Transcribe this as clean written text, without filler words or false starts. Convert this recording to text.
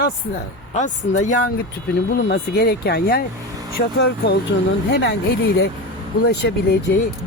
Aslında yangın tüpünün bulunması gereken yer şoför koltuğunun hemen eliyle ulaşabileceği.